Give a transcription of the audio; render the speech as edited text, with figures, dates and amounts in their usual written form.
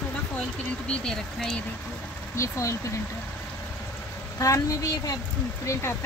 थोड़ा foil print भी दे रखा है, ये देखिए ये फॉइल प्रिंट है, थान में भी ये प्रिंट आता।